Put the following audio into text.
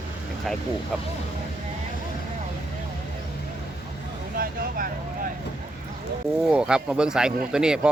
เป็นขายคู่ครับ โอ้ครับมาเบิ้งสายหูตัวนี้พ่อ